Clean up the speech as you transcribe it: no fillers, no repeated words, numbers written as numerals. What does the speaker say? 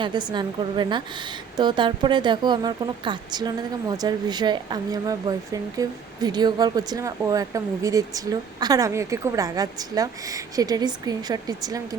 আগে স্নান করবে না। তো তারপরে দেখো আমার কোনো কাজ ছিল না, দেখো মজার বিষয়, আমি আমার বয়ফ্রেন্ডকে ভিডিও কল করছিলাম, ও একটা মুভি দেখছিল আর আমি ওকে খুব রাগাচ্ছিলাম, সেটারই স্ক্রিনশট নিচ্ছিলাম।